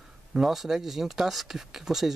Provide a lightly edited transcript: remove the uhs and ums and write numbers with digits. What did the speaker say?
No nosso LEDzinho que vocês